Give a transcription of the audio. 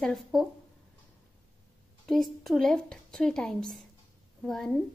तरफ को twist to left 3 times, 1।